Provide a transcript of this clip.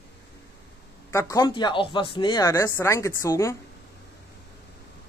Da kommt ja auch was Näheres reingezogen.